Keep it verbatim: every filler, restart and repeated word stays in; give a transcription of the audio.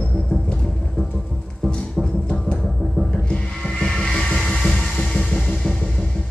(no speech)